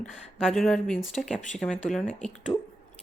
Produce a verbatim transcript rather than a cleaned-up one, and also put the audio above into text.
গাজর আর বিনসটা ক্যাপসিকামের তুলনায় একটু।